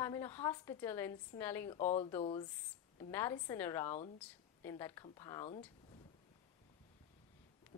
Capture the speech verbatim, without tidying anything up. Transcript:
I'm in a hospital and smelling all those medicine around in that compound.